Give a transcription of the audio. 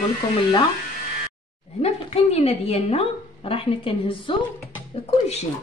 نقول لكم لا. هنا في القنينه ديالنا راه حنا كنهزو كلشي.